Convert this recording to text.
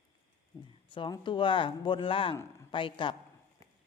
สองตัวบนล่างไปกลับ